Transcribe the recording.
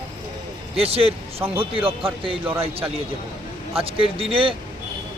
দেশের সংহতি রক্ষার্থে এই লড়াই চালিয়ে যাব। আজকের দিনে।